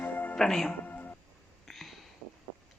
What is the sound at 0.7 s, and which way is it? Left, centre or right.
Music, left.